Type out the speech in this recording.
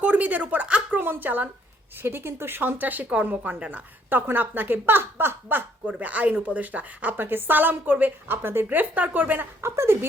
কর্মীদের উপর আক্রমণ চালান, সেটি কিন্তু সন্ত্রাসী কর্মকাণ্ড না। তখন আপনাকে বাহ বাহ বাহ করবে আইন উপদেষ্টা, আপনাকে সালাম করবে, আপনাদের গ্রেফতার করবে না, আপনাদের।